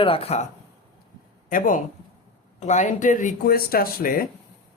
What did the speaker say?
রাখা এবং ক্লায়েন্টের রিকোয়েস্ট আসলে।